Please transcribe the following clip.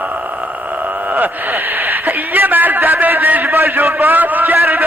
یه مرتبه چشماشو باز کرد.